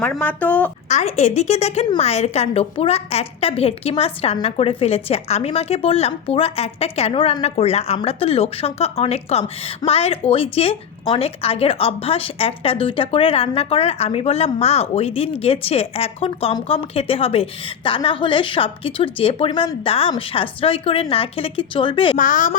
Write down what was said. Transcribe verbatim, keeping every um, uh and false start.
আমার মা তো। আর এদিকে দেখেন মায়ের কাণ্ড, পুরা একটা ভেটকি মাছ রান্না করে ফেলেছে। আমি মাকে বললাম, পুরা একটা কেন রান্না করলা, আমরা তো লোক সংখ্যা অনেক কম। মায়ের ওই যে অনেক আগের অভ্যাস একটা দুইটা করে রান্না করার। আমি বললাম, মা ওই দিন গেছে, এখন কম কম খেতে হবে, তা না হলে সব কিছুর যে পরিমাণ দাম, সাশ্রয় করে না খেলে কি চলবে? মা।